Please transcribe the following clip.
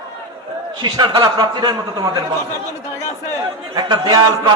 সীসা ঢালা প্রাচীরের মতো তোমাদের বন্ধন। একটা দেয়াল।